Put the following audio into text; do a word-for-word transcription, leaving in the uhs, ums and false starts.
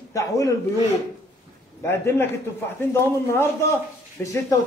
تحويل البيوت. بقدم لك التفاحتين ده هم النهارده ب ستة.